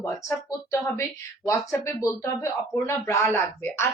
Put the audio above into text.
WhatsApp করতে হবে, হোয়াটসঅ্যাপে বলতে হবে অপর্ণা ব্রা লাগবে। আর।